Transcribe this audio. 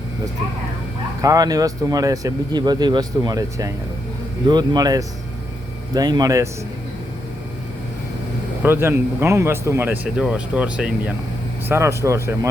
વસ્તુ, ખાવાની વસ્તુ મળે છે, બીજી બધી વસ્તુ મળે છે અહીંયા. દૂધ મળે છે, દહીં મળે છે, ફ્રોઝન ઘણું વસ્તુ મળે છે. જો, સ્ટોર છે ઇન્ડિયાનો, સારો સ્ટોર છે.